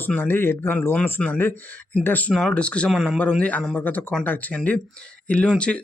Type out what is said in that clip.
వస్తుందండి, 8% లోన్ వస్తుందండి. ఇంట్రెస్ట్ ఉన్న డిస్క్రిప్షన్ మన నెంబర్ ఉంది, ఆ నెంబర్కి అయితే కాంటాక్ట్ చేయండి. ఇల్లు నుంచి.